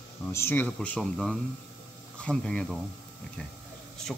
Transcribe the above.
시중에서 볼 수 없는 큰 뱅에도 이렇게.